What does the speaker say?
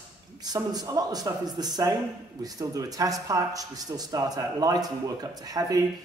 A lot of the stuff is the same. We still do a test patch, we still start out light and work up to heavy.